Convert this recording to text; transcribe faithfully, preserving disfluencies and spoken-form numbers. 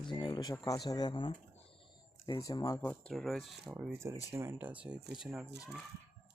এগুলো সব কাজ হবে এখনো। এই যে মালপত্র রয়েছে সবার ভিতরে, সিমেন্ট আছে ওই পেছনে আর পিছনে।